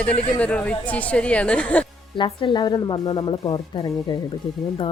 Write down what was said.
വേദനിക്കുന്നൊരു റിച്ചീശ്വരിയാണ്. Last എല്ലാവരും വന്ന് നമ്മൾ പുറത്തിറങ്ങി കഴിഞ്ഞപ്പോഴത്തേക്കിനും.